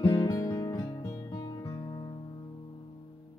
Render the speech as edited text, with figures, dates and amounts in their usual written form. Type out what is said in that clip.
(no speech)